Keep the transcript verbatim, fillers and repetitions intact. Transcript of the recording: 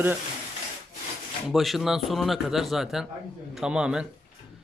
Başından sonuna kadar zaten tamamen.